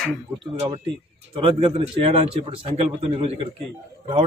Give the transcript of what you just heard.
గుర్తుంది కాబట్టి త్వరితగతిన చేయడానికి చెప్పి సంకల్పంతో ఈరోజు ఇక్కడికి రావడం.